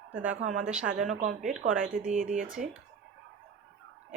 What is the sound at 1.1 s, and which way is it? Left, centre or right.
A woman's voice, right.